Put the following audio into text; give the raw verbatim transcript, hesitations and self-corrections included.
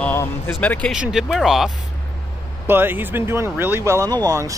Um, his medication did wear off, but he's been doing really well on the long